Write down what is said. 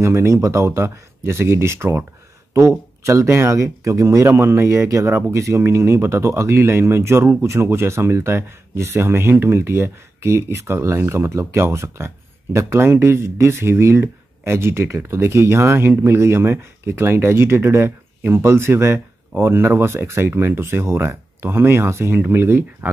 हमें नहीं पता होता, जैसे कि डिस्ट्रॉट। तो चलते हैं आगे, क्योंकि मेरा मानना यह है कि अगर आपको किसी का मीनिंग नहीं पता तो अगली लाइन में जरूर कुछ ना कुछ ऐसा मिलता है जिससे हमें हिंट मिलती है कि इसका लाइन का मतलब क्या हो सकता है। The client is dishevelled agitated. तो देखिए यहाँ हिंट मिल गई हमें कि क्लाइंट एजिटेटेड है, इम्पल्सिव है और नर्वस एक्साइटमेंट उसे हो रहा है। तो हमें यहाँ से हिंट मिल गई।